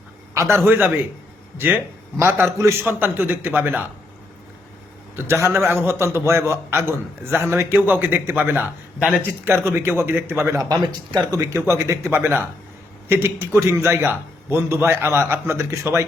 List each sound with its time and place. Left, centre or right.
0.3 s a man's voice: right
2.8 s speech: right
5.1 s a man's voice: right
7.8 s speech: right
9.0 s speech: centre
9.6 s speech: right
10.6 s speech: right
11.3 s a man's voice: right